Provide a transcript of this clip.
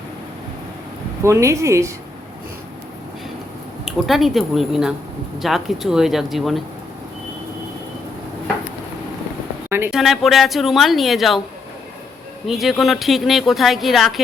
Phone নিয়েছিস? ওটা নিতে ভুলবি না, যা কিছু হয়ে যাক জীবনে। মানে বিছানায় পড়ে আছে রুমাল, নিয়ে যাও। নিজে কোনো ঠিক নেই কোথায় কি রাখে।